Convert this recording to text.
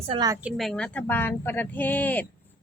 สลากกินแบ่งรัฐบาลประเทศ